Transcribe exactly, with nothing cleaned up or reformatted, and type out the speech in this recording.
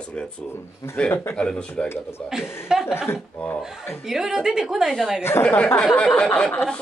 するやつね、あれの主題歌とか。ああ。いろいろ出てこないじゃないですか。